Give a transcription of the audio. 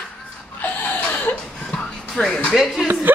Friggin' bitches.